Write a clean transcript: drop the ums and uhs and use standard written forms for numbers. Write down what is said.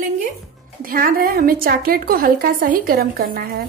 लेंगे। ध्यान रहे, हमें चॉकलेट को हल्का सा ही गर्म करना है।